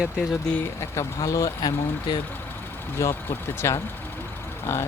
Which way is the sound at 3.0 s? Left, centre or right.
Left.